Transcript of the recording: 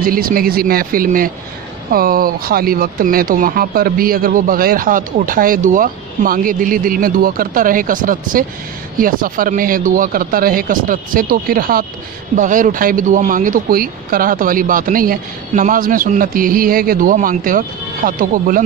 मजलिस में, किसी महफ़िल में और ख़ाली वक्त में, तो वहाँ पर भी अगर वो बग़ैर हाथ उठाए दुआ मांगे, दिली दिल में दुआ करता रहे कसरत से, या सफ़र में है दुआ करता रहे कसरत से, तो फिर हाथ बग़ैर उठाए भी दुआ मांगे तो कोई कराहत वाली बात नहीं है। नमाज में सुन्नत यही है कि दुआ मांगते वक्त हाथों को बुलंद।